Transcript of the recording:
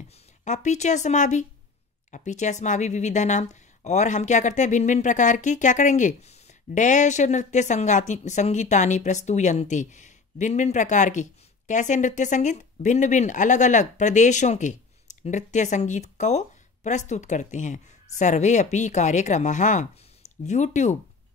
अपि च अस्माभिः विविधानाम, और हम क्या करते हैं, भिन्न भिन्न प्रकार की क्या करेंगे, डैश नृत्य संगीतानि प्रस्तूयन्ते, भिन्न भिन्न प्रकार की, कैसे नृत्य संगीत, भिन्न भिन्न अलग अलग प्रदेशों के नृत्य संगीत को प्रस्तुत करते हैं। सर्वे अपि कार्यक्रमाः यूट्यूब।